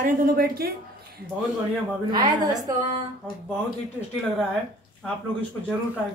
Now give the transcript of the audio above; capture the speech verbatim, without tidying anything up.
रहे हैं दोनों बैठ के। बहुत बढ़िया भाभी ने हाय बनाया है दोस्तों, और बहुत ही टेस्टी लग रहा है। आप लोग इसको जरूर ट्राई।